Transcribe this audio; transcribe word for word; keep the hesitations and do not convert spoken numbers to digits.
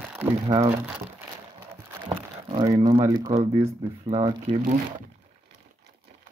We have, I normally call this the flower cable.